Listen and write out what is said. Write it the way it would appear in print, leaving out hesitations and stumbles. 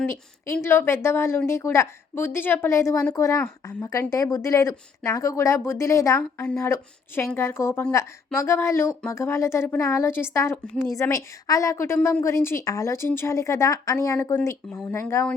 ఇంట్లో పెద్దవాళ్ళుండి కూడా బుద్ధి చెప్పలేదు అనుకోరా, అమ్మకంటే బుద్ధి లేదు, నాకు కూడా బుద్ధి లేదా అన్నాడు శంకర్ కోపంగా. మగవాళ్ళు మగవాళ్ళ తరపున ఆలోచిస్తారు నిజమే, అలా కుటుంబం గురించి ఆలోచించాలి కదా అని అనుకుంది మౌనంగా.